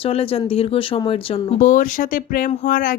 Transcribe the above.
চলে যান দীর্ঘ সময়ের জন্য। বউয়ের সাথে প্রেম হওয়ার আগে।